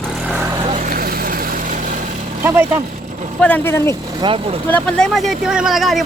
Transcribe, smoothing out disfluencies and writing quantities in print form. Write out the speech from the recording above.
थांब बाई, थांब. पदान पिदान मी तुला पण लय मजा येते म्हणे मला गाडी.